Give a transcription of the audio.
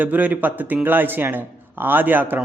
ഫെബ്രുവരി 10 തിങ്കളാഴ്ചയാണ് ആദ്യ ആക്രമണം.